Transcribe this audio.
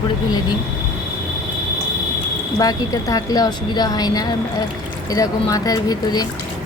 করে ফেলে দিই, বাকিটা থাকলে অসুবিধা হয় না। এরকম মাথার ভেতরে।